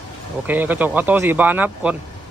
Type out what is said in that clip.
โอเค กระจกออโต้4บานนะครับ กด